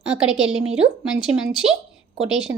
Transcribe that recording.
అక్కడికి వెళ్ళి మీరు మంచి మంచి కొటేషన్.